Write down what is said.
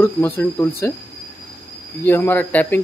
Machine tool से ये हमारा टैपिंग।